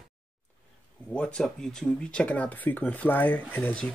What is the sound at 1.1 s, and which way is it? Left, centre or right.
Speech, centre.